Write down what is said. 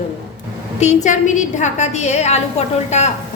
3-4 minute Dhaka দিয়ে আলু পটলটা।